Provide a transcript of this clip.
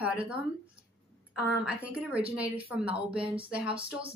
Heard of them? I think it originated from Melbourne, so they have stores.